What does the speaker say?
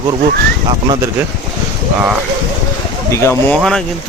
করব আপনাদেরকে। দীঘা মোহনা কিন্তু।